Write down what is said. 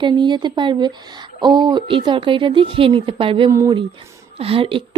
নিয়ে যেতে পারবে, ও এই তরকারিটা দিয়ে খেয়ে নিতে পারবে মুড়ি। আর একটু।